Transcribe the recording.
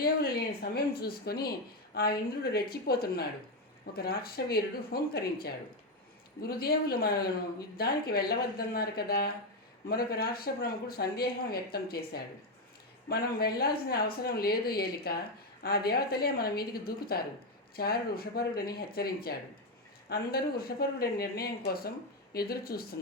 గురుదేవులు లేని సమయం చూసుకొని ఆ ఇంద్రుడు రెచ్చిపోతున్నాడు. ఒక రాక్షసవీరుడు హూంకరించాడు. గురుదేవులు మనలను యుద్ధానికి వెళ్ళవద్దన్నారు కదా! మరొక రాక్షస ప్రముఖుడు సందేహం వ్యక్తం చేశాడు. మనం వెళ్లాల్సిన అవసరం లేదు ఏలిక, ఆ దేవతలే మన మీదికి దూకుతారు, చారుడు వృషపర్వుడిని హెచ్చరించాడు. అందరూ వృషపర్వుడి నిర్ణయం కోసం ఎదురు చూస్తున్నారు.